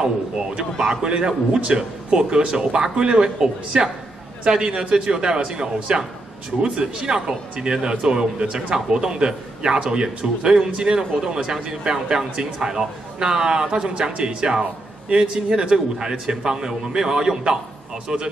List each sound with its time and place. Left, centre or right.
1.0 s speech: right